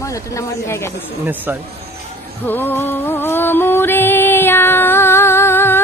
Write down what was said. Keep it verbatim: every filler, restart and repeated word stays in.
মই নতুন নামৰ বিদায় গাই দিছোঁ। নিশ্চয়। হো মোৰে।